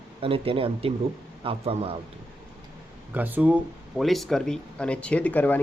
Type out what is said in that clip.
અને તેને અંતિમ રૂપ આપવામાં આવતું. ઘસવું, પોલિશ કરવી અને છેદ કરવાની.